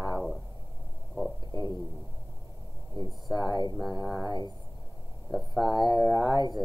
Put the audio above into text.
Power or pain. Inside my eyes, the fire rises.